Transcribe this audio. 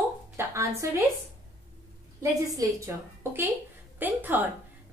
The answer is legislature. Okay. Then third,